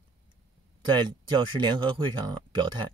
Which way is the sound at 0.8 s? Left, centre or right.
Centre.